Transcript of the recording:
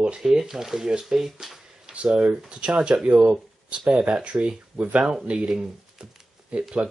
Here, micro USB. So to charge up your spare battery without needing it plugged.